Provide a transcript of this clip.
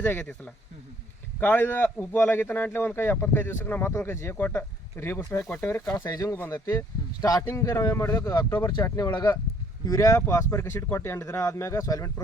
ಆಗೈತಿ ಈ ಸಲ. ಕಾಳಿದ ಉಬ್ಬಲಾಗಿತ್ತನ ಅಂಟ್ಲೆ ಒಂದು ಕೈ 75 ದಿವ್ಸಕ್ಕೆ ನಾವು ಮತ್ತೊಂದು ಕೈ ಜೆ ಕೊಟ್ಟ ರೀಬೂಸ್ಟರ್ ಹಾಕಿ ಕೊಟ್ಟೇವ್ರಿ. ಕಾಳು ಸೈಜಿಂಗು ಬಂದೈತಿ. ಸ್ಟಾರ್ಟಿಂಗ್ ನಾವು ಏನು ಮಾಡಿದಾಗ, ಅಕ್ಟೋಬರ್ ಚಾಟ್ನಿ ಒಳಗೆ urea phosphoric acid ಕೊಟ್ಟು 8 ದಿನ ಆದ್ಮ್ಯಾಗ ಸಾಲ್ವೆಂಟ್.